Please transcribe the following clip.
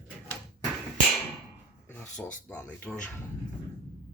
Насос даний теж.